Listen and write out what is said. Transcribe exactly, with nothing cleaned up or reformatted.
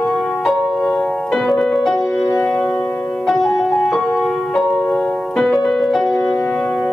(no speech)